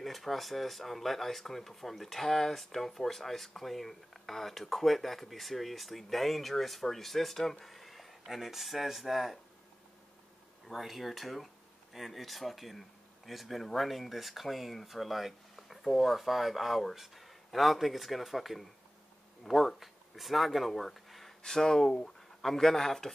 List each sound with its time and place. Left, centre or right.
0.0 s speech: centre
10.7 s speech: centre
21.4 s speech: centre